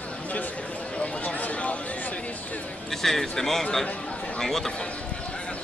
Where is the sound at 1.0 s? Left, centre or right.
Left.